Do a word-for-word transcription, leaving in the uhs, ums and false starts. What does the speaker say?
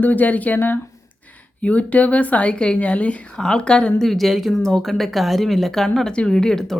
എന്ത് വിചാരിക്കാനാ? യൂട്യൂബേഴ്സ് ആയിക്കഴിഞ്ഞാൽ ആൾക്കാരെന്ത് വിചാരിക്കുന്നു നോക്കേണ്ട കാര്യമില്ല. കണ്ണടച്ച് വീഡിയോ എടുത്തോളൂ.